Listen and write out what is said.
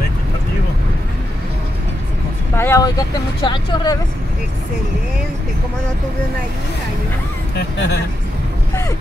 Equitativo. Vaya, oiga este muchacho, Rebe. Excelente, como no tuve una hija yo.